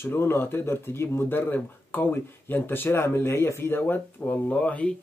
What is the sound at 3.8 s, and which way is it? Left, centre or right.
Speech, left.